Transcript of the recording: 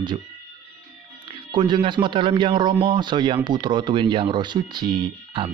Kunjung asma dalem Yang Rama, Sang Putra tuwin Yang Roh Suci. Amin.